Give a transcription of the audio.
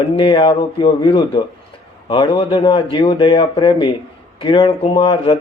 બંને આરોપીઓ વિરુદ્ધ હળવદના જીવદયા પ્રેમી કિરણકુમાર.